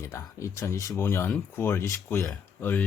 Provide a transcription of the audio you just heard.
2025년 9월 29일.